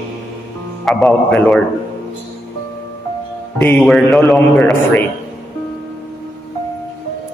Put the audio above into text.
About the Lord. They were no longer afraid.